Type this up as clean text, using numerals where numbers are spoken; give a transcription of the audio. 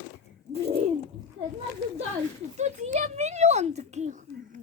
Блін, надо дальше. Тут є мільйон таких.